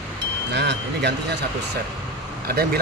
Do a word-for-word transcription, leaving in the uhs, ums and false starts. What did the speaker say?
Nah, ini gantinya satu set. Ada yang bilang